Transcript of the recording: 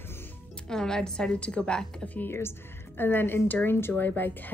I decided to go back a few years. And then Enduring Joy by